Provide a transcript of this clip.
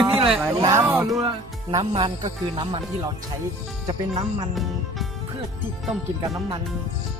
นี่แหละ น้ำ รู้แล้ว น้ำมันก็คือน้ำมันที่เราใช้จะเป็นน้ำมันพืชที่ต้มกินกับน้ำมัน